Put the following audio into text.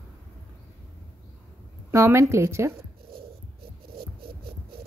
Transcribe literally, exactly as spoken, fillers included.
Nomenclature.